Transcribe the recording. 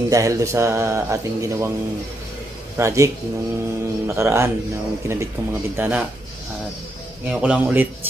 Dahil do sa ating ginawang project nung nakaraan, nung kinabit kong mga bintana. At ngayon ko lang ulit.